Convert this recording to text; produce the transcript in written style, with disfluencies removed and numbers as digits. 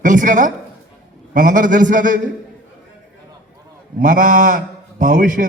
తెలుసు కదా, మనందరూ తెలుసు కదా. ఇది మన భవిష్యత్.